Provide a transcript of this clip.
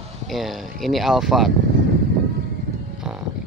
Ya, ini Alphard. Nah,